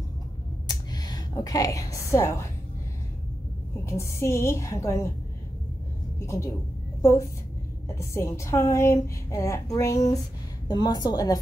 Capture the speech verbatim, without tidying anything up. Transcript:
Okay, so you can see I'm going, you can do both at the same time, and that brings the muscle and the